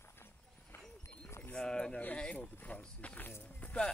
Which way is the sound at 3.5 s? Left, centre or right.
Left.